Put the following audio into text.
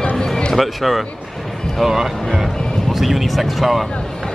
About the shower. All right, yeah. What's a unisex shower?